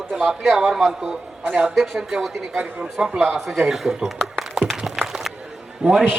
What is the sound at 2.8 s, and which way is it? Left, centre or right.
Speech, centre.